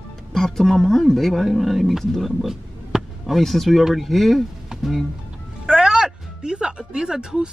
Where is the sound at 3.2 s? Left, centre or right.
Centre.